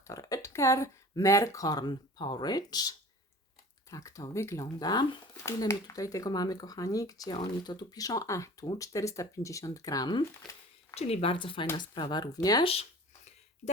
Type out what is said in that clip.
Oetker Mehrkorn Porridge. Tak to wygląda. Ile my tutaj tego mamy, kochani? Gdzie oni to tu piszą? A, tu 450 gram, czyli bardzo fajna sprawa również.